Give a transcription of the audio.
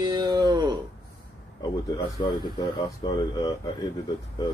I ended the